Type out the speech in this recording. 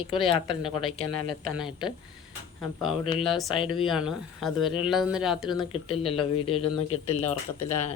മണിക്കൂർ യാത്രയുണ്ട് കൊടൈക്കനാൽ എത്താനായിട്ട്. അപ്പോൾ അവിടെയുള്ള സൈഡ് വ്യൂ ആണ്. അതുവരെയുള്ളതൊന്നും രാത്രി ഒന്നും കിട്ടില്ലല്ലോ, വീഡിയോയിലൊന്നും കിട്ടില്ല, ഉറക്കത്തിൽ.